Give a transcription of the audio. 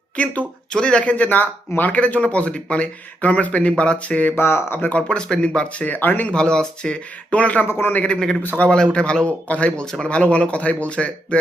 কিন্তু যদি দেখেন যে না, মার্কেটের জন্য পজিটিভ, মানে গভর্নমেন্ট স্পেন্ডিং বাড়াচ্ছে বা আপনার কর্পোরেট স্পেন্ডিং বাড়ছে, আর্নিং ভালো আসছে, ডোনাল্ড ট্রাম্প কোনো নেগেটিভ নেগেটিভ সকালবেলায় উঠে ভালো কথাই বলছে, মানে ভালো ভালো কথাই বলছে,